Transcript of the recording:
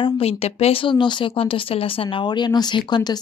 20 pesos, no sé cuánto está la zanahoria, no sé cuánto.